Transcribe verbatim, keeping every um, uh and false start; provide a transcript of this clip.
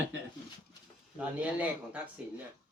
ตอนนี้เลขของทักษิณน่ะ